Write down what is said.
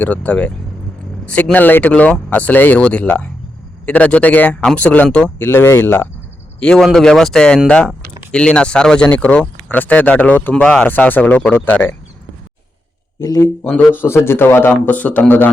ಇರುತ್ತವೆ. ಸಿಗ್ನಲ್ ಲೈಟ್ಗಳು ಅಸಲೇ ಇರುವುದಿಲ್ಲ. ಇದರ ಜೊತೆಗೆ ಹಂಪ್ಸ್ಗಳಂತೂ ಇಲ್ಲವೇ ಇಲ್ಲ. ಈ ಒಂದು ವ್ಯವಸ್ಥೆಯಿಂದ ಇಲ್ಲಿನ ಸಾರ್ವಜನಿಕರು ರಸ್ತೆ ದಾಟಲು ತುಂಬ ಹರಸಾಹಸಗಳು ಪಡುತ್ತಾರೆ. ಇಲ್ಲಿ ಒಂದು ಸುಸಜ್ಜಿತವಾದ ಬಸ್ಸು ತಂಗುದಾಣ.